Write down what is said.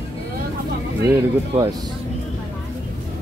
Really good price.